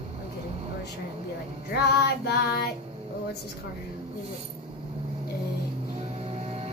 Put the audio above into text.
I'm kidding. I was trying to be like, drive by. Oh, what's this car? What is it?